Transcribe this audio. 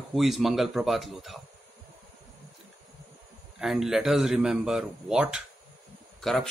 Who is Mangal Prabhat Lodha? And let us remember what corruption.